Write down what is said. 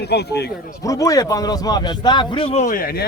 Konflikt. Próbuje pan rozmawiać, tak? Próbuje, nie?